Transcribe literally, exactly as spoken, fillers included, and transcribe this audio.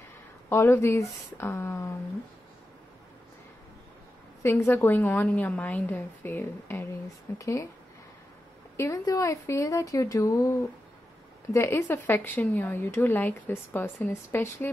All of these um, things are going on in your mind, I feel, Aries, okay? Even though I feel that you do, there is affection here, you do like this person, especially.